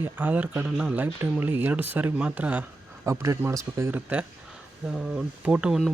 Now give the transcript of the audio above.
ಆಧಾರ್ ಕಾರ್ಡನ್ನು ಲೈಫ್ ಟೈಮಲ್ಲಿ ಎರಡು ಸಾರಿ ಮಾತ್ರ ಅಪ್ಡೇಟ್ ಮಾಡಿಸ್ಬೇಕಾಗಿರುತ್ತೆ. ಫೋಟೋವನ್ನು.